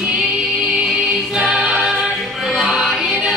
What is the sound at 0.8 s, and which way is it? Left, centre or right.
Music, centre.